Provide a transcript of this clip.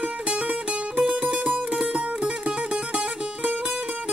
(no speech)